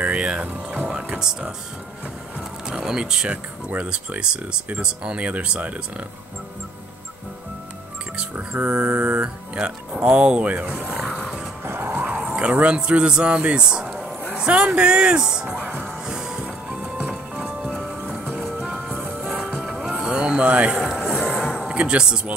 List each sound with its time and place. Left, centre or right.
0.1 s speech: right
0.8 s a sound: centre
2.7 s speech: centre
8.4 s speech: right
11.0 s music: centre
11.6 s music: right
12.2 s speech: right
14.3 s a sound: right
14.8 s speech: right
16.1 s music: centre
17.0 s music: right
17.6 s music: centre
19.6 s music: centre
20.8 s music: centre